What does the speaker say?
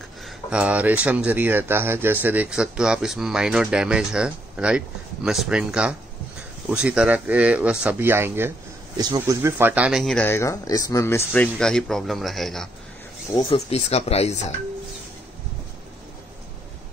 रेशम जरी रहता है, जैसे देख सकते हो आप, इसमें माइनर डैमेज है, राइट, मिसप्रिंट का। उसी तरह के वह सभी आएंगे, इसमें कुछ भी फटा नहीं रहेगा, इसमें मिसप्रिंट का ही प्रॉब्लम रहेगा। 450 इसका प्राइस है।